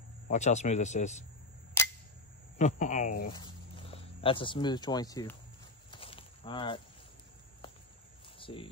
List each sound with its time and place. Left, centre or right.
0.3 s a man's voice: left
2.6 s a man's voice: left
3.3 s speech: centre
5.9 s snake: centre
8.4 s a sound: centre